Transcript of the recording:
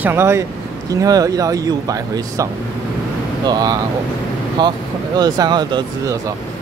想到今天会有遇到1500回送，对吧？我好23号得知的时候。